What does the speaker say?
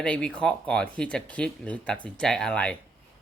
ได้วิเคราะห์ก่อนที่จะคิดหรือตัดสินใจอะไร